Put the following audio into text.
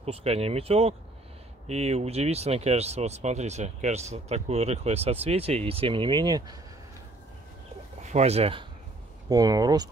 Пускание метелок. И удивительно, кажется, вот смотрите, кажется, такое рыхлое соцветие, и тем не менее в фазе полного роста.